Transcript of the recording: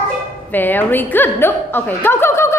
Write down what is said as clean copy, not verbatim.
Very good. Đức. Okay, go, go, go, go.